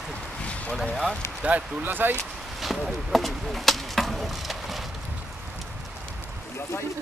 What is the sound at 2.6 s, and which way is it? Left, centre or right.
Chop, centre.